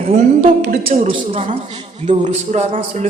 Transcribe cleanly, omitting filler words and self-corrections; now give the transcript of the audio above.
ரொம்ப பிடிச்ச ஒரு சூறானா இந்த ஒரு சூறா தான் சொல்லுவேன்.